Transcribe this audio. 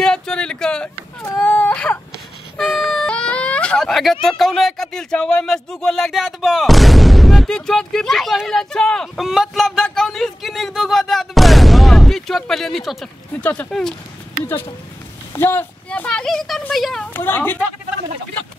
के चोरेलकै? अगे तो कौनो कतिल छ ओय में से दूगो लग दे देबो। बेटी चोट गिफ्ट कहिले छ? मतलब द कौन इसकी निक दूगो दे देबे। बेटी चोट पहले नीचा चल, नीचा चल, नीचा चल। या भागी जतन भैया। ओरा।